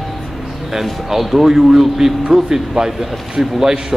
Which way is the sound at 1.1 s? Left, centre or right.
Centre.